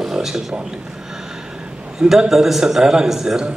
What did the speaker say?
Shilpa only. In that there is a dialogue is there.